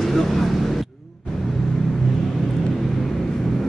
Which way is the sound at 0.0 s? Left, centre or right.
Centre.